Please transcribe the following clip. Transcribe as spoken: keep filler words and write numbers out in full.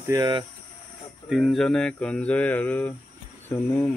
এতিয়া তিনিজনে, কঞ্জয় আৰু চুনু।